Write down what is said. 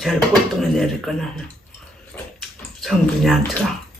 제일 꼴등에 내릴 거는 성준이한테가.